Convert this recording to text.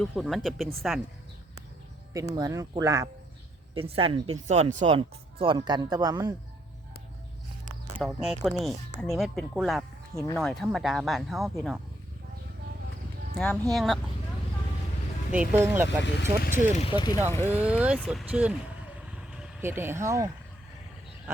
อยู่พุ่นมันจะเป็นสั้น เป็นเหมือนกุหลาบ เป็นสั้นเป็นซ้อนซ้อนซ้อนกัน แต่ว่ามัน ดอกไงกว่านี้ อันนี้มันเป็นกุหลาบหินหน่อยธรรมดาบ้านเฮาพี่น้อง งามแห้งเนาะ ได้เบิ่งแล้วก็ได้สดชื่นก็พี่น้องเอ้ยสดชื่น เฮ็ดให้เฮา